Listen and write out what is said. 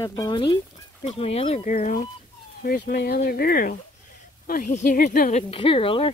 Bonnie? Where's my other girl? Where's my other girl? Oh, you're not a girl, are